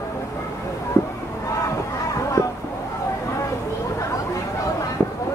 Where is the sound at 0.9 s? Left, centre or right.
Left.